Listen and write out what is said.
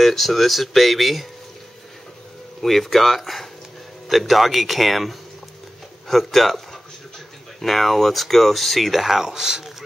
So this is baby. We have got the Doggicam hooked up. Now let's go see the house.